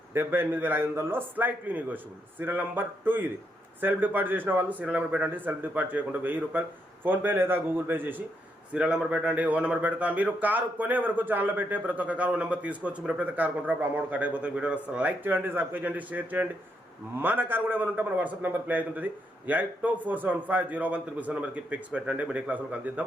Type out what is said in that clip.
78,500లో slightly negotiable. Serial number 2 ఇది. Self deposit చేసిన వాళ్ళు సీరియల్ నెంబర్ పెట్టండి. సెల్ఫ్ డిపాజిట్ చేయకుండా 1000 రూపాయలు ఫోన్పే లేదా గూగుల్ పే చేసి సీరియల్ నెంబర్ పెట్టండి. ఓ నెంబర్ పెడతా. మీరు కారు కొనే వరకు ఛానల్ పెట్టే ప్రతి ఒక్క కారు నెంబర్ తీసుకోవచ్చు. మీరు ఎప్పుడైతే కారు కొంటారో అప్పుడు అమౌంట్ కట్ అయిపోతుంది. వీడియో లైక్ చేయండి, సబ్స్క్రైబ్ చేయండి, షేర్ చేయండి. మన కారు కూడా ఏమైనా ఉంటే మన WhatsApp number play అవుతుంటుంది. 8247501777 నెంబర్కి పిక్స్ పెట్టండి. మిడిల్ క్లాస్ వాళ్ళకి అందిద్దాం.